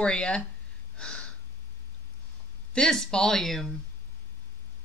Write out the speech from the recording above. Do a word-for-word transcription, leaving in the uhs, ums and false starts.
This volume.